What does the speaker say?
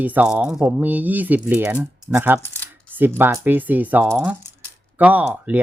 42 ผมมี 20 เหรียญนะครับ 10 บาทปี 42 ก็เหรียญ